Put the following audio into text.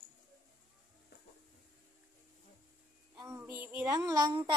Ang bibilang lang.